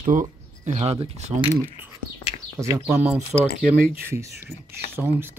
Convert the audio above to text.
Tô errado aqui, só um minuto. Fazendo com a mão só aqui é meio difícil, gente. Só um instante.